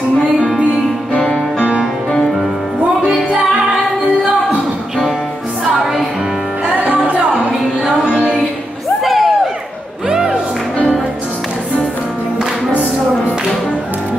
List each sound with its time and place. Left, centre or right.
6.8 s music: right
9.0 s a sound: centre
10.0 s music: centre